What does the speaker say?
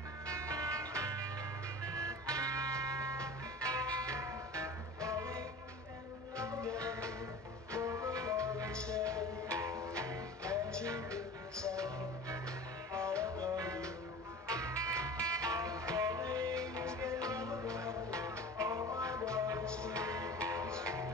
Falling in love again, more and more each day. Can't you hear me say I adore you? I'm falling in love again, all my wildest dreams.